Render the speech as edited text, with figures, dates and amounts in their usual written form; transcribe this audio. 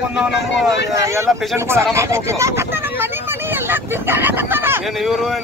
ನಾವು ನಮ್ಮ ಎಲ್ಲ ಪೇಷಂಟ್ಗಳು ಆರಾಮ ಮಾಡ್ಕೋಬೇಕು. ಏನು ಇವರು.